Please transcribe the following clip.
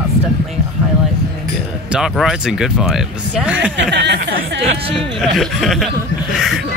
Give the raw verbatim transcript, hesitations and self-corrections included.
That's definitely a highlight for me. Good. Dark rides and good vibes. Yeah, stay tuned.